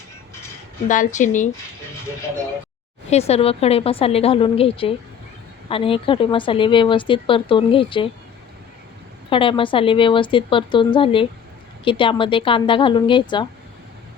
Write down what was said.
दालचिनी हे सर्व खडे मसाले घालून घ्यायचे आणि हे खडे मसाले व्यवस्थित परतवून घ्यायचे. खड्या मसाले व्यवस्थित परतून झाले की त्यामध्ये कांदा घालून घ्यायचा.